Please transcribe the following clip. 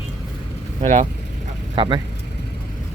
ไม่แล้ว ขับไหม?